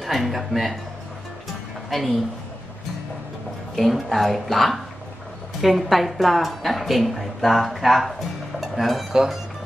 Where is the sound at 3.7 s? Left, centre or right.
Centre.